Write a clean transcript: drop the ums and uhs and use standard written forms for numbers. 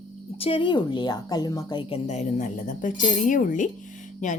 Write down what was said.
ചെറിയ ഉള്ളിയാണ് കല്ലുമ്മക്കായ്ക്ക് എന്തായാലും നല്ലത്. അപ്പോൾ ചെറിയ ഉള്ളി ഞാൻ